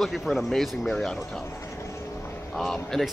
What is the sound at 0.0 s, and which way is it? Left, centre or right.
Speech, centre.